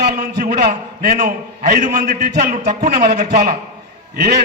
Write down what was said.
నుంచి కూడా నేను 5 మంది టీచర్లు తక్కువ మా దగ్గర చాలా.